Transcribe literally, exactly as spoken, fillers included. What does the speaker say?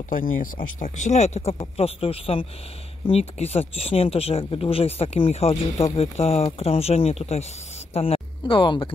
Tutaj nie jest aż tak źle, tylko po prostu już są nitki zaciśnięte, że jakby dłużej z takimi chodził, to by to krążenie tutaj stanęło. Gołąbek.